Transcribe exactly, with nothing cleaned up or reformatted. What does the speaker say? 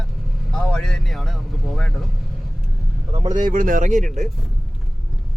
ആ വഴി തന്നെയാണ് നമുക്ക് പോവേണ്ടതും. അപ്പോൾ നമ്മളിത് ഇവിടുന്ന് ഇറങ്ങിയിട്ടുണ്ട്.